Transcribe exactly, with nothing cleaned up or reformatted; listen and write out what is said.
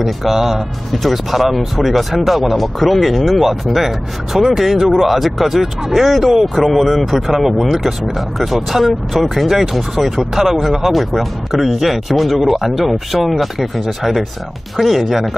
보니까 이쪽에서 바람 소리가 샌다거나 뭐 그런 게 있는 것 같은데, 저는 개인적으로 아직까지 일도 그런 거는 불편한 걸 못 느꼈습니다. 그래서 차는 저는 굉장히 정숙성이 좋다라고 생각하고 있고요. 그리고 이게 기본적으로 안전 옵션 같은 게 굉장히 잘 되어 있어요. 흔히 얘기하는.